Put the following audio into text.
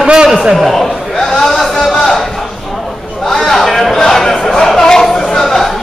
Gol sebe.